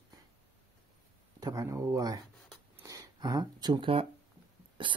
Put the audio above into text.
طبعا ئەوە وایە، چونکە.